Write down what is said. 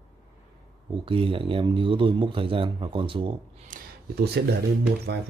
Ok, anh em nhớ tôi mốc thời gian và con số. Thì tôi sẽ để đây một vài phút.